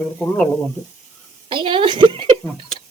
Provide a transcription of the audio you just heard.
കൊള്ളുള്ളതുകൊണ്ട്. അയ്യോ.